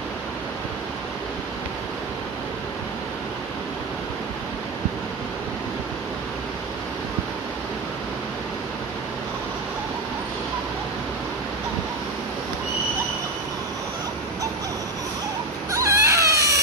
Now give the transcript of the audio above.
(no speech)